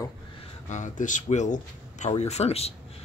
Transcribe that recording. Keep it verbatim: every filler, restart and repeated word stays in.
Uh, this will power your furnace.